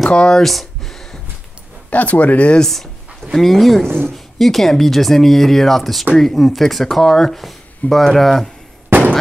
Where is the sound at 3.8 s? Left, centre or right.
Right.